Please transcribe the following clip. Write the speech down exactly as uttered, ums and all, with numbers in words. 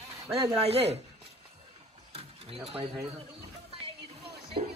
Bây giờ cái này gì? Anh đã quay thấy không?